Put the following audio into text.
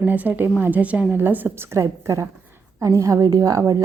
बघण्यासाठी माझ्या चॅनलला सबस्क्राईब करा आणि हा व्हिडिओ आवडला.